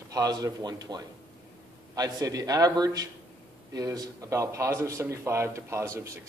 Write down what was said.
to positive 120. I'd say the average is about positive 75 to positive 60.